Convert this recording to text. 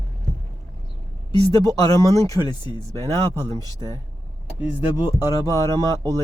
Biz de bu aramanın kölesiyiz be. Ne yapalım işte. Biz de bu araba arama olayı.